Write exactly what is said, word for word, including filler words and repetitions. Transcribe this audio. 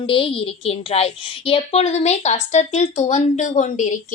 இருக்கின்றாய். எப்பொழுதுமே கஷ்டத்தில் துவண்டு கொண்டிருக்கின்றாய்.